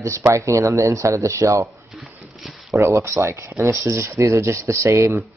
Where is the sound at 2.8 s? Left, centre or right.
Right.